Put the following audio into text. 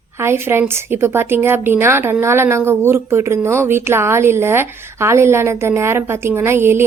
Hi friends, இப்போ பார்த்தீங்க அப்படின்னா 2 நாளாக நாங்கள் ஊருக்கு போயிட்டுருந்தோம். வீட்டில் ஆள் இல்லை. ஆள் இல்லாத நேரம் பார்த்தீங்கன்னா எலி.